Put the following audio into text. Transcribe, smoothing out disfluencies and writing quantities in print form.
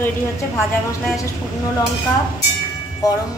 Ready হচ্ছে। ভাজা মশলায় আছে শুকনো লঙ্কা, গরম।